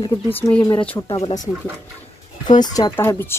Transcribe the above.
के बीच में ये मेरा छोटा वाला साइकिल फंस जाता है बीच।